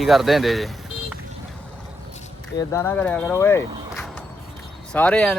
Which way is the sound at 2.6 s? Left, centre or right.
Centre.